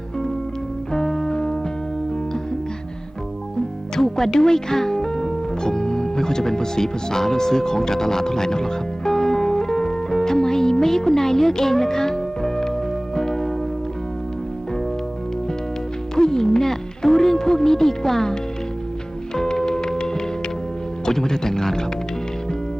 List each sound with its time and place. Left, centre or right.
0.9 s music: centre
3.9 s speech: centre
13.1 s church bell: centre
16.1 s music: centre
19.4 s music: centre
21.0 s speech: centre